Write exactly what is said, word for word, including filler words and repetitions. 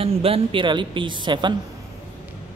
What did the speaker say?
Ban Pirelli P tujuh.